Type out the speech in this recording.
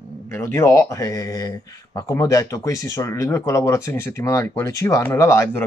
Ve lo dirò, ma come ho detto, queste sono le due collaborazioni settimanali, quelle ci vanno, e la live dovrebbe